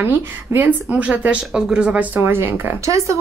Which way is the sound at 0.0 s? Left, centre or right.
Right.